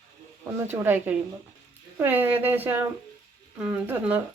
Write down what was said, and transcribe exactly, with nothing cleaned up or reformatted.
ഒന്ന് ചൂടായി കഴിയുമ്പം ഇപ്പോൾ ഏകദേശം ഇതൊന്ന്.